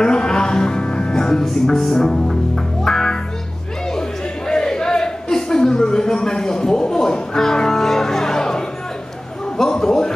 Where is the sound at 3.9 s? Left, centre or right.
Centre.